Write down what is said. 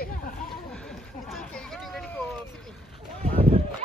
It's okay, you're getting ready for Sydney.